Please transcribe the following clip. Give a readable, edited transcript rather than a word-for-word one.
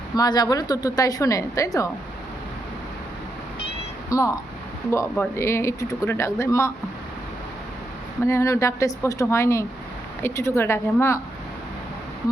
মা যা বলে তুত্তু তাই শুনে, তাই তো? মা, বাবা রে, একটু একটু করে ডাক দেয় মা, মানে এখন ডাকটা স্পষ্ট হয়নি, একটু একটু করে ডাকে মা।